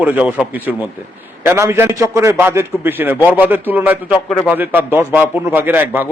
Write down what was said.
পড়ে যাবো সবকিছুর মধ্যে। কারণ আমি জানি চক্করের বাজেট খুব বেশি নয়, বরবাদের তুলনায় তো চক্করের বাজেট তার 10 বা 15 ভাগের এক ভাগ।